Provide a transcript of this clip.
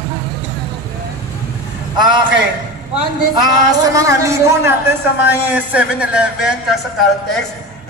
Okay. Sa mga amigo natun sa may 7-Eleven kag sa Caltex,